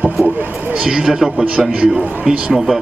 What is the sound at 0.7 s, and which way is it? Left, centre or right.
Speech, right.